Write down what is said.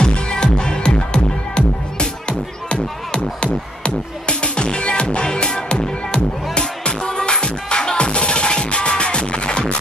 (no speech)